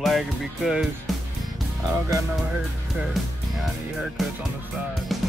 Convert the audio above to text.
Lagging because I don't got no haircut and I need haircuts on the side.